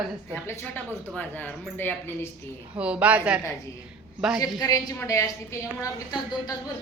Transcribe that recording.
आपला छोटा भरतो बाजार, मंडई आपली निसती. हो, बाजार. ताजी. भाजी. शेतकऱ्यांची मंडई असते, त्याच्यामुळे आपली तास 2 तास भरतो.